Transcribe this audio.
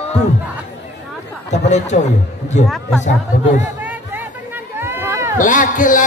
Duh. Tapaleco ya? Iya, esa, bagus. Laki-laki.